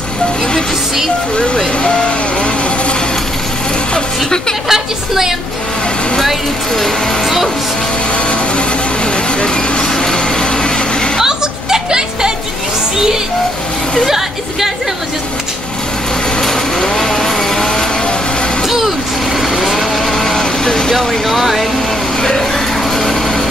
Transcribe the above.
You could just see through it. Oh, I just slammed right into it. Oh my goodness. Oh, look at that guy's head. Did you see it? The guy's head was just... What is going on?